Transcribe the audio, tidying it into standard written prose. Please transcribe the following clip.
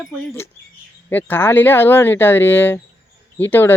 போயிடு. ஏ காலையிலே அருவா நீட்டாதடி, நீட்ட விடாத.